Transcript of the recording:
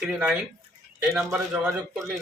39 এই নাম্বারে যোগাযোগ করলে।